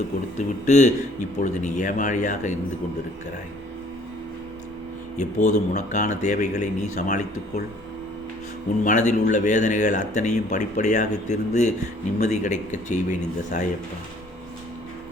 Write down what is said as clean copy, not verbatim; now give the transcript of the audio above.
கொடுத்துவிட்டு இப்பொழுது நீ ஏமாளியாக இருந்து கொண்டிருக்கிறாய். எப்போதும் உனக்கான தேவைகளை நீ சமாளித்துக்கொள். உன் மனதில் உள்ள வேதனைகள் அத்தனையும் படிப்படியாக தீர்ந்து நிம்மதி கிடைக்கச் செய்வேன் இந்த சாயப்பா.